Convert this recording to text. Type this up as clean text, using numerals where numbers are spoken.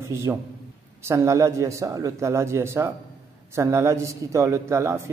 Konfizion. Sannla la dir sa, lot la la dir sa, sannla la diskit ar lot la la,